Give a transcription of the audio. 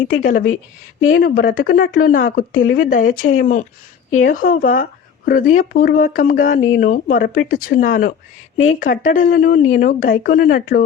నీతి గలవి. నేను బ్రతుకునట్లు నాకు తెలివి దయచేయము. యెహోవా, హృదయపూర్వకంగా నేను మొరపెట్టుచున్నాను. నీ కట్టడలను నేను గైకొనున్నట్లు.